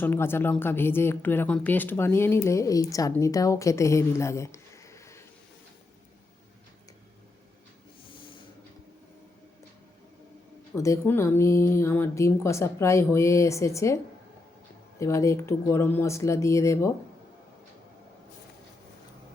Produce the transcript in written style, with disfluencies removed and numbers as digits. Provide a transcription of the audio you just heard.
কাঁচা লঙ্কা ভেজে একটু এরকম পেস্ট বানিয়ে নিলে এই চাটনিটাও খেতে হেভি লাগে। ও দেখুন, আমার ডিম কষা প্রায় হয়ে এসেছে। এবারে একটু গরম মশলা দিয়ে দেব।